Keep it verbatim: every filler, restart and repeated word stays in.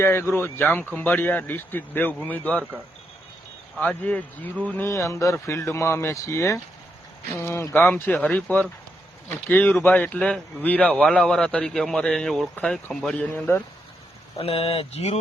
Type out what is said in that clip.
Agro, જામ Khambhalia, district Devbhumi Dwarka. આજે જીરુની અંદર ફિલ્ડમાં અમે છીએ. ઉમ, ગામ છે હરિપર. કેયુરભાઈ એટલે વીરા વાલાવાળા તરીકે અમારે અહીંયા ઓળખાય ખંભાળિયાની અંદર. અને જીરું.